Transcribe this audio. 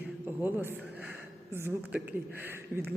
Голос, звук такий від.